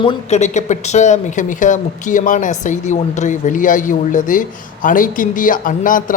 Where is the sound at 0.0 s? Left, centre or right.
Left.